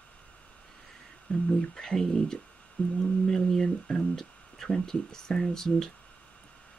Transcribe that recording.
And we paid 1,020,000.